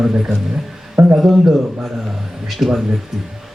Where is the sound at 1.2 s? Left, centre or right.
Centre.